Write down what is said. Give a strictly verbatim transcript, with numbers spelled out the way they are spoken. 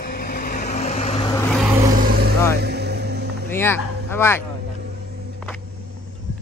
Rồi, đi nha, bye bye.